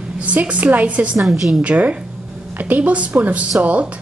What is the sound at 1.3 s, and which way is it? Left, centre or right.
Speech, centre.